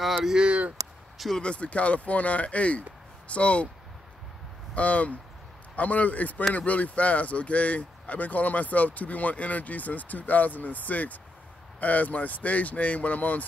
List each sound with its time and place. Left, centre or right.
0.4 s speech: right
1.4 s speech: left
4.7 s speech: left